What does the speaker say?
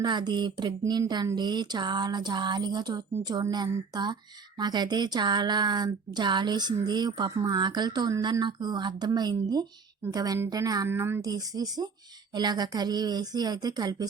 అది ప్రెగ్నెంట్ అండి. చాలా జాలిగా చూస్తుంది చూడండి ఎంత. నాకైతే చాలా జాలేసింది. పాపం ఆకలితో ఉందని నాకు అర్థమైంది. ఇంకా వెంటనే అన్నం తీసేసి ఇలాగ కర్రీ వేసి అయితే కలిపి.